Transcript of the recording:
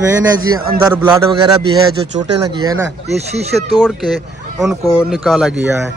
Van है जी, अंदर blood वगैरह भी है, जो चोटें लगी है ना, ये शीशे तोड़ के उनको निकाला गया है।